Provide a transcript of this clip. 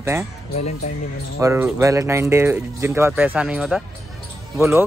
हैं Valentine day और Valentine day जिनके पास पैसा नहीं होता वो लोग।